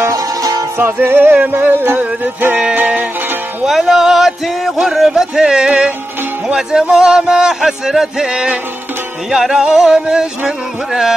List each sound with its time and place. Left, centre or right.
0.7 s music: right
3.6 s speech: centre